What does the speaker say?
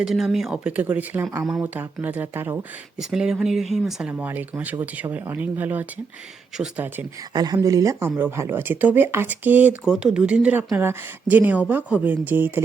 জন্য আমি অপেক্ষা করেছিলাম, আমার মতো আপনারা যারা তারাও। বিসমিল্লাহির রহমানির রহিম, আসসালামু আলাইকুম। আশা করছি সবাই অনেক ভালো আছেন, সুস্থ আছেন। আলহামদুলিল্লাহ আমরাও ভালো আছি। তবে আজকে গত দুদিন ধরে আপনারা জেনে অবাক হবেন যে ইতালি।